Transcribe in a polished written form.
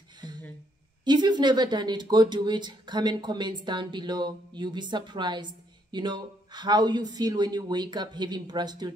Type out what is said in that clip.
If you've never done it, go do it. Come and comments down below. You'll be surprised, you know, how you feel when you wake up having brushed your